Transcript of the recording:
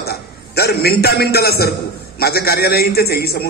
दर मिनिटा मिनिटाला सरकू. माझं कार्यालय इथेच आहे, ही समोर.